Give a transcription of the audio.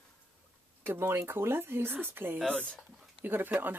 Good morning, caller. Who's this, please? You've got to put it on.